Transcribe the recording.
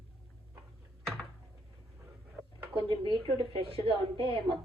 కొంచెం బీట్రూట్ ఫ్రెష్గా ఉంటే మొత్తం.